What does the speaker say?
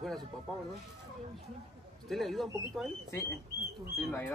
Fuera su papá, ¿verdad? ¿Usted le ayuda un poquito a él? Sí, sí, lo ayuda.